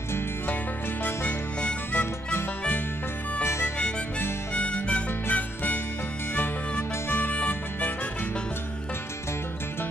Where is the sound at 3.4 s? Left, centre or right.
Left.